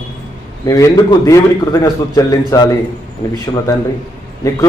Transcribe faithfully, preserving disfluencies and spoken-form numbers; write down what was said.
మేము ఎందుకు దేవుని కృతజ్ఞతలు చెల్లించాలి అనే విషయంలో తండ్రి, నీ కృప.